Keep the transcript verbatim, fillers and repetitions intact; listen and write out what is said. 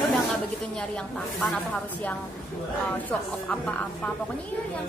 Udah nggak begitu nyari yang tampan atau harus yang uh, show off apa-apa. Pokoknya ya yang.